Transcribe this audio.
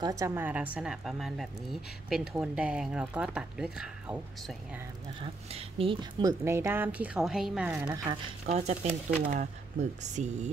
ก็จะมาลักษณะประมาณแบบนี้ เป็นโทนแดงแล้วก็ตัดด้วยขาวสวยงามนะคะ นี้หมึกในด้ามที่เขาให้มานะคะ ก็จะเป็นตัวหมึกสี